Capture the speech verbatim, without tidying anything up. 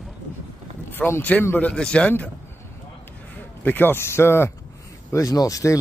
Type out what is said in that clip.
From timber at this end, because uh, there is no steel.